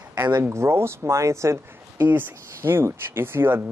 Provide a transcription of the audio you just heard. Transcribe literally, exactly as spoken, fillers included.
And a growth mindset is huge. If you